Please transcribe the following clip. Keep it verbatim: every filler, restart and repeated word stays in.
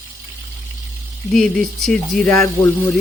দিয়ে দিচ্ছি জিরা, গোলমরিচ।